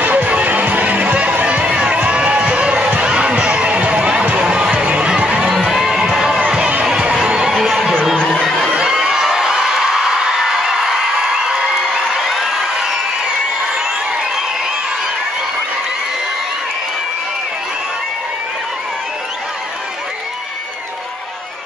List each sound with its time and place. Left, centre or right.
0.0 s music: right
1.7 s music: centre
4.5 s basketball bounce: centre
4.8 s a sound: right
5.7 s music: centre
6.6 s music: right
7.5 s a sound: centre
8.2 s a sound: centre
8.9 s crowd: centre
12.3 s crowd: centre